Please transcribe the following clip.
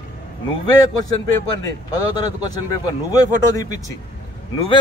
నువ్వే క్వశ్చన్ పేపర్ని, 10వ తరగతి క్వశ్చన్ పేపర్ నువ్వే ఫోటో తీపిచ్చి నువ్వే.